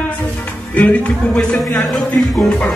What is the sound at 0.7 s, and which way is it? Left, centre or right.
Speech, left.